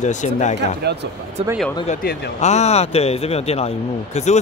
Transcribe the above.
的现代感。比较准吧？这边有那个电脑啊，对，这边有电脑萤幕，可是为